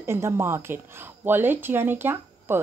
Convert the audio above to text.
In the market. Wallet यानी क्या?